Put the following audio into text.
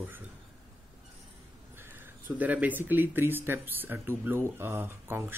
So there are basically three steps to blow a conch.